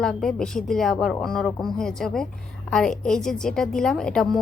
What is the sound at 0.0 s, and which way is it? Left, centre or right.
A woman's voice, centre.